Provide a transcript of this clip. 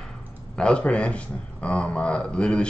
That was pretty interesting. I literally